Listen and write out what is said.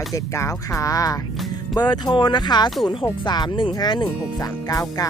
79 ค่ะ เบอร์โทรนะคะ 0631516399